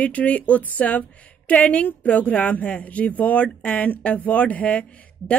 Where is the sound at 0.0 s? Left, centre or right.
Left.